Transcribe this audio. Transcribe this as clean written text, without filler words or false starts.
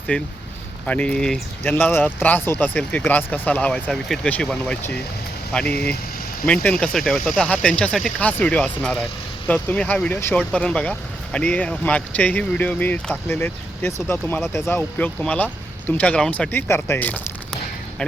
असेल आणि ज्यांना त्रास होत असेल की ग्रास कसा लावायचा, विकेट कशी बनवायची आणि मेंटेन कसं ठेवायचं, तर हा त्यांच्यासाठी खास व्हिडिओ असणार आहे. तर तुम्ही हा व्हिडिओ शेवटपर्यंत बघा आणि मागचेही व्हिडिओ मी टाकलेले आहेत, ते सुद्धा तुम्हाला त्याचा उपयोग तुम्हाला तुमच्या ग्राउंडसाठी करता येईल. आणि